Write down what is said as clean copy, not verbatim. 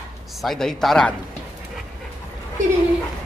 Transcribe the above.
Sai daí, tarado.